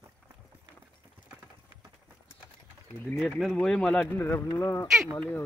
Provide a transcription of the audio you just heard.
ఇది నీటి మీద పోయి మళ్ళీ అటు రేపటిలో మళ్ళీ.